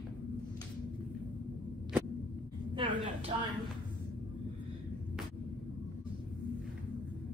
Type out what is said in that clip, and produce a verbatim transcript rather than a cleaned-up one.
Now we got time.